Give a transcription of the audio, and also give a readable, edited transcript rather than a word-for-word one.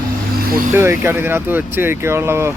Food കഴിക്കാൻ ഇതിനകത്ത് വെച്ച് കഴിക്കാനുള്ള.